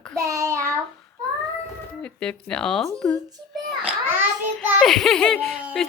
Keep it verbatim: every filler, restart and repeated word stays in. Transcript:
Evet, Defne aldı. Abi. Ve